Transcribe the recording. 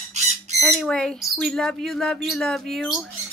Anyway, we love you, love you, love you.